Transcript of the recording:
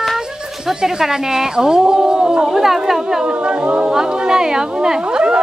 撮ってるからね。おお、危ない危ない危ない危ない危ない。